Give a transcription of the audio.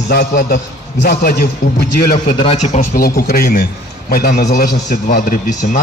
Закладів у будівлях Федерації профспілок України. Майдан Незалежності 2/18.